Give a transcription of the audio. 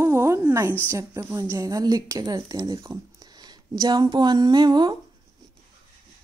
वो 9 स्टेप पे पहुंच जाएगा। लिख के करते हैं, देखो जंप 1 में वो।